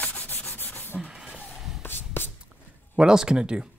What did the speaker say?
What else can it do?